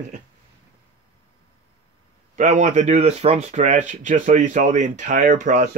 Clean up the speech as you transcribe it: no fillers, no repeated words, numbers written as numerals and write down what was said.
But I want to do this from scratch just so you saw the entire process.